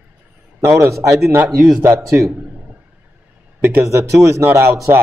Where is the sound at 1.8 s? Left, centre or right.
Right.